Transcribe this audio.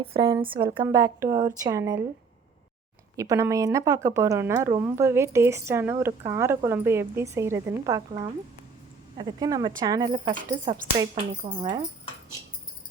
Friends, welcome back to our channel. இப்போ நம்ம என்ன பார்க்க போகிறோன்னா, ரொம்பவே டேஸ்டான ஒரு கார குழம்பு எப்படி செய்கிறதுன்னு பார்க்கலாம். அதுக்கு நம்ம சேனலை ஃபஸ்ட்டு சப்ஸ்கிரைப் பண்ணிக்கோங்க.